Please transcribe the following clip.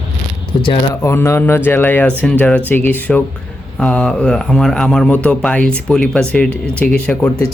তো যারা অন্যান্য জেলায় আছেন, যারা চিকিৎসক আমার মতো পাইলস পলিপাসের চিকিৎসা করতে।